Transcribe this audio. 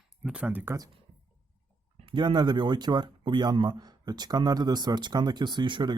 Lütfen dikkat. Girenlerde bir O2 var. Bu bir yanma. Ve çıkanlarda da ısı var. Çıkandaki ısıyı şöyle